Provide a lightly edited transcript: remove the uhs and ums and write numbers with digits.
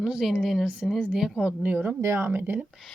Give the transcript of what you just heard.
Yenilenirsiniz diye kodluyorum. Devam edelim.